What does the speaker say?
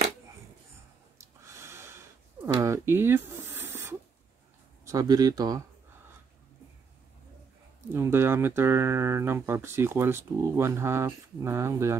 If, sabi rito, yung diameter ng pipe is equals to 1/2 ng diameter.